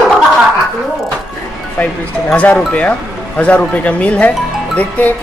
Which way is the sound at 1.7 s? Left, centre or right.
Centre.